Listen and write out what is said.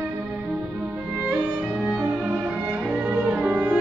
(no speech)